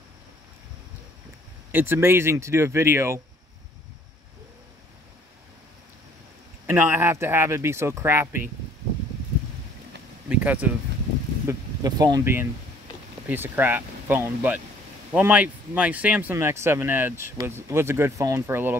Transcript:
It's amazing to do a video and not have to have it be so crappy because of the phone being a piece of crap phone. But, well, my Samsung X7 Edge was a good phone for a little